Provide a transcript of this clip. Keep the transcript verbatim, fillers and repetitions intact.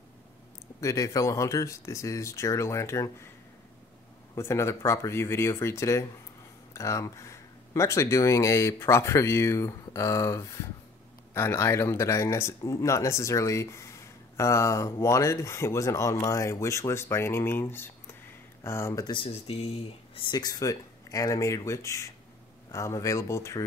Good day, fellow hunters. This is Jared O'Lantern with another prop review video for you today. Um, I'm actually doing a prop review of an item that I nece- not necessarily uh, wanted. It wasn't on my wish list by any means. Um, but this is the six foot animated witch, um, available through